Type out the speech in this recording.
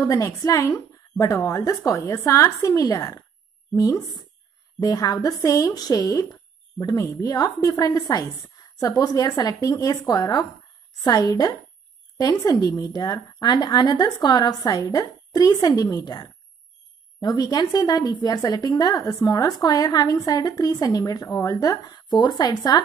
The next line, but all the squares are similar, means they have the same shape but maybe of different size. Suppose we are selecting a square of side 10 centimeter and another square of side 3 centimeter. Now we can say that if we are selecting the smaller square having side 3 centimeter, all the four sides are